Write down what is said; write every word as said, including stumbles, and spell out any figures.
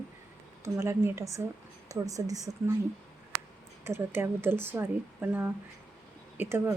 तुम्हाला नीट असं थोडंसं दिसत नाही, तर त्याबद्दल सॉरी. पण इथं बघा.